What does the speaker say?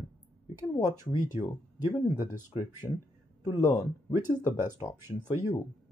You can watch video given in the description to learn which is the best option for you.